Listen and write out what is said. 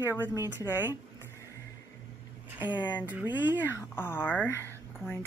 Here with me today, and we are going